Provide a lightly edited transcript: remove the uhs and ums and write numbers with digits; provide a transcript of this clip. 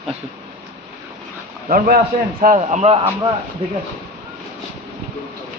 আসুন। লালন ভাই আসেন স্যার, আমরা আমরা দেখে আসি।